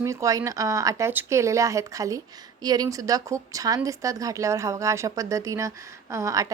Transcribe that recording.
मी coin attach केलेले आहेत खाली. इयरिंगसुद्धा खूप छान दिसतात घातल्यावर. हा बघा, अशा पद्धतीनं.